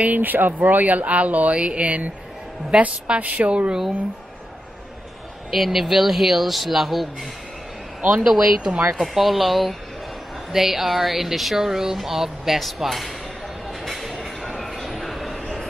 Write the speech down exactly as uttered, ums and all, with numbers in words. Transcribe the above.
Range of Royal Alloy in Vespa showroom in Neville Hills, Lahug. On the way to Marco Polo, they are in the showroom of Vespa.